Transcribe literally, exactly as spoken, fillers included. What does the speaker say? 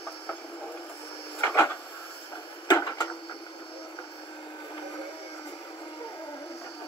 (no speech)